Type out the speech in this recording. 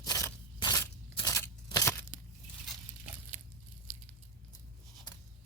(no speech)